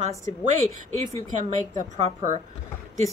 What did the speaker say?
Positive way if you can make the proper.